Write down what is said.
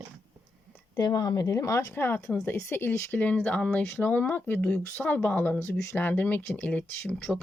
Devam edelim. Aşk hayatınızda ise ilişkilerinizde anlayışlı olmak ve duygusal bağlarınızı güçlendirmek için iletişim çok